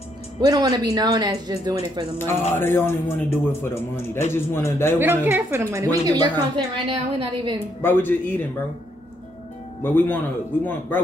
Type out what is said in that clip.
We don't want to be known as just doing it for the money. Oh, they only want to do it for the money. They just want to. We don't care for the money. We give your content right now. We're not even. Bro, we just eating, bro. But we want, bro.